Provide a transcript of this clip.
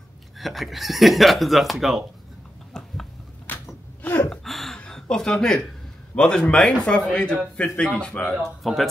Ja, dat dacht ik al. Of toch niet? Wat is mijn favoriete Fit Piggy smaak? Van Pet.